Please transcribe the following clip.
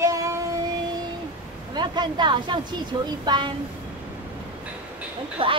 有没有看到像气球一般，很可爱。